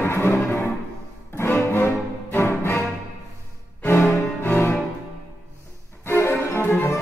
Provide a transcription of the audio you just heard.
(no speech)